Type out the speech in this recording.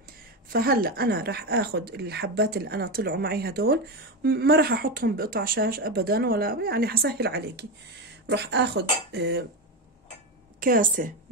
فهلا أنا راح اخد الحبات اللي أنا طلعوا معي هدول، ما راح احطهم بقطع شاش ابدا ولا يعني حسهل عليكي. راح اخد كاسة.